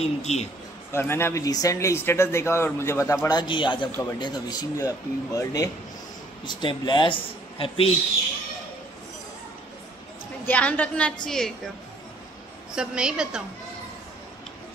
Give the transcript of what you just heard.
इनकी है। और मैंने अभी रिसेंटली स्टेटस देखा और मुझे पता पड़ा कि आज आपका बर्थडे है, तो wishing you happy birthday, stay bless, happy. ध्यान रखना चाहिए क्या? सब मैं ही बताऊं।